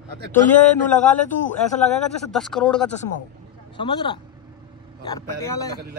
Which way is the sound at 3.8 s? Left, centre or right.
Centre.